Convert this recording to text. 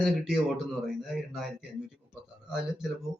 കിട്ടിയ വോട്ടെന്ന് പറയുന്നത് 8536. അതിൽ ചിലപ്പോൾ